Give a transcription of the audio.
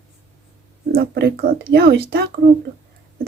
Наприклад, я ось так роблю.